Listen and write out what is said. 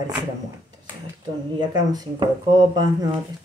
Aparece la muerte. O sea, esto, y acá un 5 de copas, no.